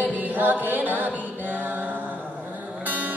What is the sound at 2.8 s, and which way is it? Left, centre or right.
Music, right.